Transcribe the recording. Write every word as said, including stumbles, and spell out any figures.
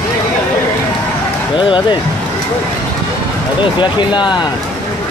Espérate, espérate. Espérate, estoy aquí en la...